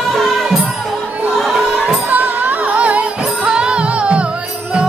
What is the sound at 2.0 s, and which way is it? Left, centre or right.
Music, right.